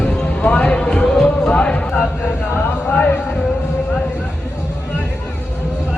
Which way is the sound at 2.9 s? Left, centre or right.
Left.